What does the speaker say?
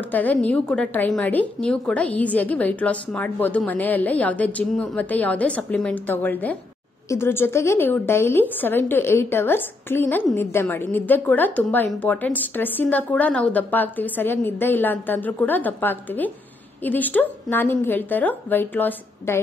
ಕೊಡ್ತಾ ಇದೆ. ನೀವು ಕೂಡ ಟ್ರೈ ಮಾಡಿ, ನೀವು ಕೂಡ ಈಸಿಯಾಗಿ ವೆಯ್ಟ್ ಲಾಸ್ ಮಾಡ್ಬೋದು ಮನೆಯಲ್ಲೇ, ಯಾವುದೇ ಜಿಮ್ ಮತ್ತೆ ಯಾವುದೇ ಸಪ್ಲಿಮೆಂಟ್ ತಗೊಳ್ದೆ. ಇದ್ರ ಜೊತೆಗೆ ನೀವು daily 7 to 8 hours ಕ್ಲೀನಾಗಿ ನಿದ್ದೆ ಮಾಡಿ. ನಿದ್ದೆ ಕೂಡ ತುಂಬಾ ಇಂಪಾರ್ಟೆಂಟ್. ಸ್ಟ್ರೆಸ್ ಇಂದ ಕೂಡ ನಾವು ದಪ್ಪ ಆಗ್ತೀವಿ, ಸರಿಯಾಗಿ ನಿದ್ದೆ ಇಲ್ಲ ಅಂತಂದ್ರೂ ಕೂಡ ದಪ್ಪ ಆಗ್ತೀವಿ. ಇದಿಷ್ಟು ನಾನು ನಿಮ್ಗೆ ಹೇಳ್ತಾ ಇರೋ weight loss diet.